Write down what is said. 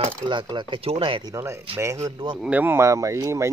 Là cái chỗ này thì nó lại bé hơn đúng không? Nếu mà máy máy.